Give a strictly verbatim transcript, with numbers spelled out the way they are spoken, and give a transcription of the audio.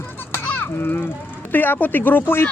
Hmm. Ito yung apo ti grupo.